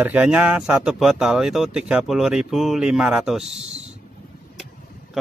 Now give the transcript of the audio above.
Harganya satu botol itu 30.500.